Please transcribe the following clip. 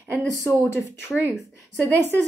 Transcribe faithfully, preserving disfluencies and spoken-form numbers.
and the Sword of Truth. So this is